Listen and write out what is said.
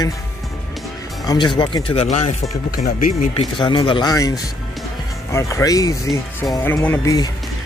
I'm just walking to the line so people cannot beat me because I know the lines are crazy. So I don't want to be.